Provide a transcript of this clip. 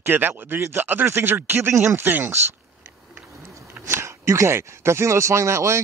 Yeah, the other things are giving him things. UK, that thing that was flying that way?